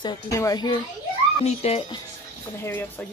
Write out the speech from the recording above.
Second right here. Need that. I'm gonna hurry up so you.